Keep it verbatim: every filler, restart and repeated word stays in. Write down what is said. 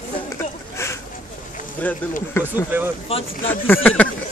Vrea deloc. Pe suflet, bă. Faci la biserică.